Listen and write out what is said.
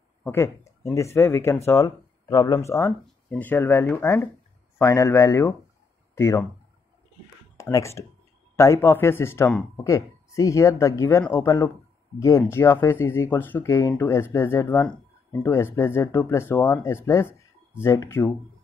Okay, in this way we can solve problems on initial value and final value theorem. Next, type of a system. Okay, see here the given open loop gain G of S is equals to K into S plus Z1 into S plus Z2 plus so on S plus ZQ.